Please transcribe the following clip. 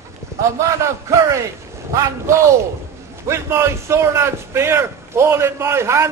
A man of courage and bold, with my sword and spear all in my hand.